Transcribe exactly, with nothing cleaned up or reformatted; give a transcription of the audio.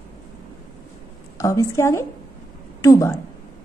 अब इसके आगे टू बार।